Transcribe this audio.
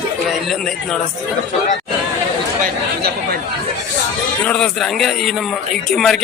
ಈಗ ಇಲ್ಲೊಂದ್ ಐತಿ ನೋಡ. ನೋಡ್ ದೋಸ್ತ್ರ, ಹಂಗೆ ಈ ನಮ್ಮ UK market.